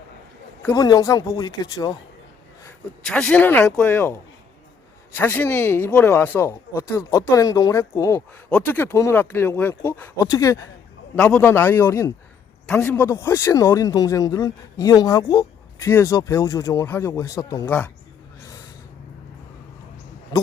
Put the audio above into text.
그분 영상 보고 있겠죠. 자신은 알 거예요. 자신이 이번에 와서 어떤 행동을 했고, 어떻게 돈을 아끼려고 했고, 어떻게 나보다 나이 어린, 당신보다 훨씬 어린 동생들을 이용하고 뒤에서 배후 조종을 하려고 했었던가.